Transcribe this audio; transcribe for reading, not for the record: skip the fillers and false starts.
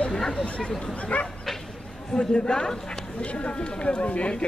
Faute de barre.